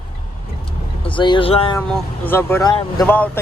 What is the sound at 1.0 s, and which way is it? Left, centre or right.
Speech, centre.